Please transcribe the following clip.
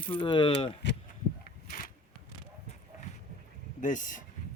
Десь.